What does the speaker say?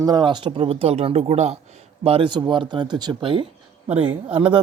రాష్ట్ర ప్రభుత్వాలు రెండు కూడా భారీ శుభవార్తనైతే చెప్పాయి. మరి అన్నదాత.